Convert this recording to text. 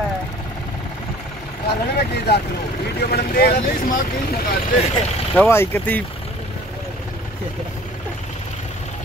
Video बना दे। तो भाई कती।